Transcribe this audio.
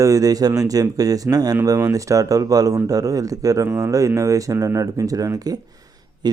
విదేశాల నుంచి ఎంపిక చేసిన 80 మంది స్టార్టప్లు పాల్గొంటారు. హెల్త్ కేర్ రంగంలో ఇన్నోవేషన్లను నడిపించడానికి.